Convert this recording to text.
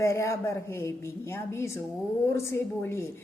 ബരാബർ ഹേ ബിനിയ ഭി സോർ സെ ബോലി.